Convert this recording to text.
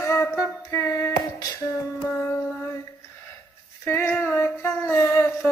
Have a bit to my life. Feel like I never.